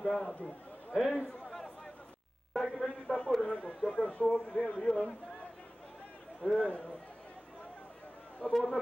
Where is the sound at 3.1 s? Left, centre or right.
Left.